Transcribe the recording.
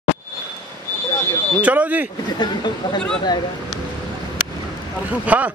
चलो जी। हाँ।